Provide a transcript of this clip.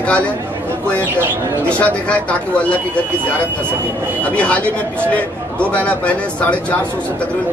निकाले, उनको एक दिशा दिखाए ताकि वो अल्लाह के घर की ज़ियारत कर सके। अभी हाल ही में पिछले 2 महीना पहले 450 से तकरीबन।